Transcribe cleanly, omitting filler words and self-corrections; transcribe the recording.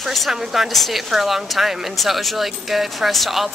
First time we've gone to state for a long time, and so it was really good for us to all